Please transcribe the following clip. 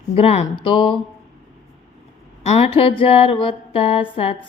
ગ્રામ. તો 8000 વત્તા 7.